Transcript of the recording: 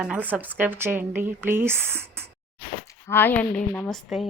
Channel subscribe చేయండి please. Hi అండి, నమస్తే.